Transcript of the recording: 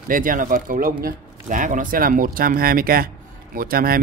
Lên cho em là vợt cầu lông nhá. Giá của nó sẽ là 120k. 120.